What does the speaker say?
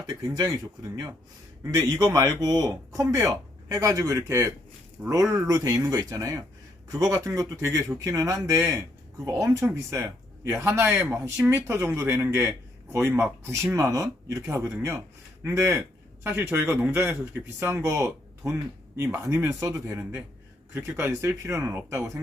때 굉장히 좋거든요. 근데 이거 말고 컨베이어 해가지고 이렇게 롤로 돼 있는 거 있잖아요. 그거 같은 것도 되게 좋기는 한데 그거 엄청 비싸요. 예, 하나에 뭐 한 10m 정도 되는 게 거의 막 90만 원 이렇게 하거든요. 근데 사실 저희가 농장에서 그렇게 비싼 거 돈이 많으면 써도 되는데 그렇게까지 쓸 필요는 없다고 생각.